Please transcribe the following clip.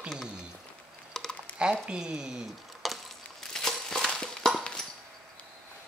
ピー。ハッピー。